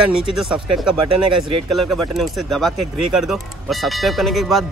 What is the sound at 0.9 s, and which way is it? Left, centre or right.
Speech, right.